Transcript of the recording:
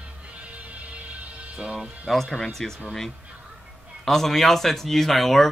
So, that was Kerensius for me. Also, when y'all said to use my orb,